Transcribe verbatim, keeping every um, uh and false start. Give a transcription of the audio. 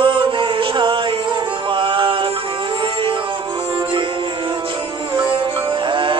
নেশায় পাথেয় করেছি।